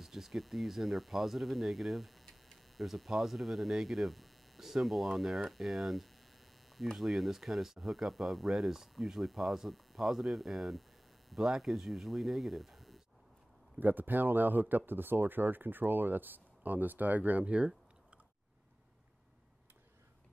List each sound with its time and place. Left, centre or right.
0.0 s speech: centre
13.7 s speech: right